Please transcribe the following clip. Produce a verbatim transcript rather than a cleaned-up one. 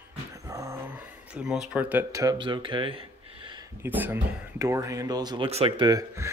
Um, for the most part, that tub's okay. Needs some door handles. It looks like the